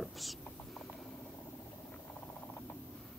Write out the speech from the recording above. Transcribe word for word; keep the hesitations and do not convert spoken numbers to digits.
Groups.